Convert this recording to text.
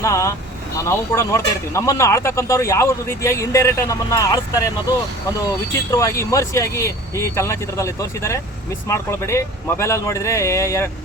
ನಾವು ಕೂಡ ನೋಡ್ತಾ ಇರ್ತೀವಿ. ನಮ್ಮನ್ನ ಆಳ್ತಕ್ಕಂಥವ್ರು ಯಾವ ರೀತಿಯಾಗಿ ಇಂಡೈರೆಕ್ಟ್ ನಮ್ಮನ್ನ ಆಳಿಸ್ತಾರೆ ಅನ್ನೋದು ಒಂದು ವಿಚಿತ್ರವಾಗಿ ಇಮರ್ಸಿಯಾಗಿ ಈ ಚಲನಚಿತ್ರದಲ್ಲಿ ತೋರಿಸಿದ್ದಾರೆ. ಮಿಸ್ ಮಾಡ್ಕೊಳ್ಬೇಡಿ. ಮೊಬೈಲಲ್ಲಿ ನೋಡಿದರೆ.